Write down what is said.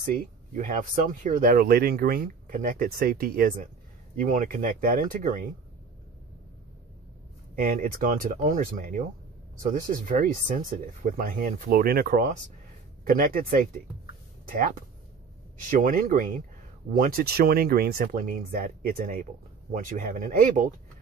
See, you have some here that are lit in green. Connected safety isn't. You want to connect that into green. And it's gone to the owner's manual. So this is very sensitive with my hand floating across. Connected safety. Tap. Showing in green. Once it's showing in green, simply means that it's enabled. Once you have it enabled,